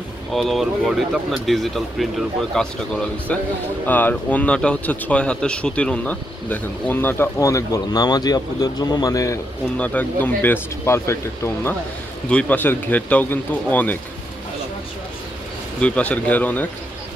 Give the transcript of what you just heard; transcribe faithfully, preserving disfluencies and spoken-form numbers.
All over বডিতে আপনার digital প্রিন্টের উপরে কাজটা করা হয়েছে। আর ওড়নাটা হচ্ছে ছয় হাতের সুতির ওড়না। দেখেন ওড়নাটা অনেক বড়, নামাজি আপুদের জন্য মানে ওড়নাটা একদম বেস্ট, পারফেক্ট একটা ওড়না। দুই পাশের ঘেরটাও কিন্তু অনেক, দুই পাশের ঘের অনেক।